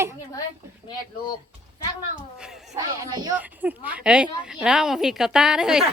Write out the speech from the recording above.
เฮ้ยเม็ดลูก รักน้อง ใส่อันนี้เยอะ เฮ้ยแล้วมาผิดกับตาได้เฮ้ย